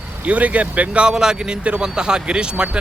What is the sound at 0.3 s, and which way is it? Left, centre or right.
Speech, right.